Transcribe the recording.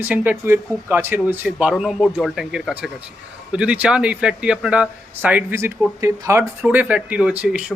Centre 2 এর খুব কাছে রয়েছে, 12 নম্বর জল ট্যাঙ্কের কাছাকাছি। তো যদি চান এই ফ্ল্যাটটি আপনারা সাইট ভিজিট করতে, থার্ড ফ্লোরে ফ্ল্যাটটি রয়েছে। এর।